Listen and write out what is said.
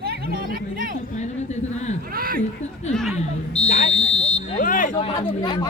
ไปแล้วก็เจษฎาเจษฎา เฮ้ย